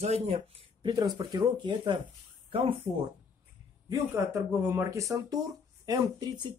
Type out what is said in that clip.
Задняя при транспортировке это комфорт. Вилка от торговой марки Suntour M33.